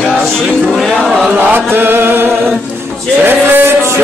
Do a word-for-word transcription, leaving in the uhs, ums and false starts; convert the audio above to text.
Ca și cureaua lată, ce.